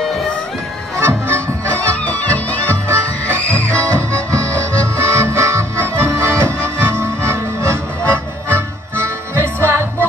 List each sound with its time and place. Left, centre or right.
0.0 s music: centre
0.9 s music: right
2.0 s music: left
4.3 s music: right
4.9 s accordion: right
6.8 s music: right
9.7 s music: right